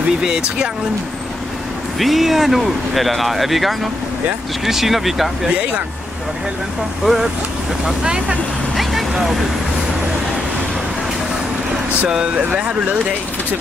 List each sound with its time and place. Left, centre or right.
0.2 s speech: centre
2.0 s speech: centre
7.0 s speech: centre
12.1 s speech: centre